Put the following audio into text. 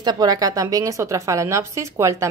Esta por acá también es otra Phalaenopsis, cual también